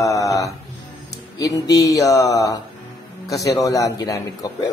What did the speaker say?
Hindi kaserola ang ginamit ko. Pero